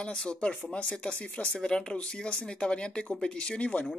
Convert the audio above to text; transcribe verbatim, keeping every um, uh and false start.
Balance of Performance, estas cifras se verán reducidas en esta variante de competición y bueno,